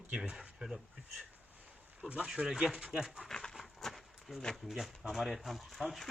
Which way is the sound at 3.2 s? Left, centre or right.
Centre.